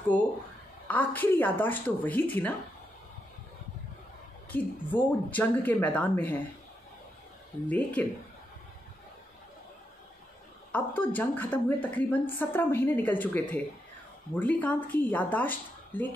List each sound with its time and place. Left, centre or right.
0.1 s a sound: centre
0.8 s a woman's voice: centre
4.5 s a woman's voice: centre
7.6 s speech: centre
10.7 s a woman's voice: centre